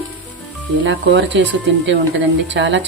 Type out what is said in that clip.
ఇలా కూర చేసి తింటే ఉంటుందండి, చాలా.